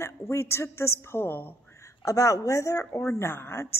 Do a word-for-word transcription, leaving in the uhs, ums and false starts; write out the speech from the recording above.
We took this poll about whether or not